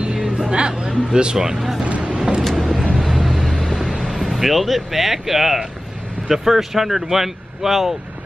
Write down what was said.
Use that one. This one. Filled it back up. The first 100 went, well,